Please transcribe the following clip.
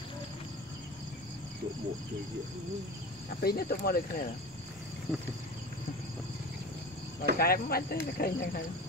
ទុកមកជួយវា អាពីរនេះទុកមកដូចគ្នាមកកែមិនទេឃើញចឹងហើយ។